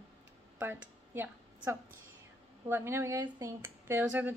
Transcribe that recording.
But yeah, so let me know what you guys think. Those are the